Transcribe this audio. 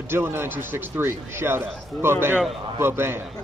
Dylan9263, shout out. Ba-bam, ba-bam.